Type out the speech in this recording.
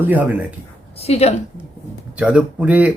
হবে নাকি? সৃজন। যাদবপুরে।